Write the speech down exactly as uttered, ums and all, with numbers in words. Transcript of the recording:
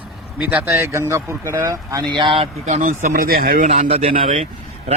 मी जात आहे गंगापूरकडं आणि या ठिकाणून समृद्धी हायवेवर अंदाज देणार आहे.